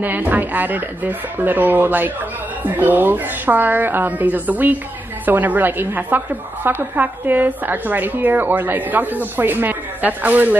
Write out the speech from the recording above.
Then I added this little like goals chart, days of the week. So whenever like Amy has soccer practice, I can write it here, or like doctor's appointment. That's our